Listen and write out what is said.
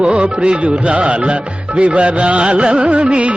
ఓ ప్రియురాల వివరాలని.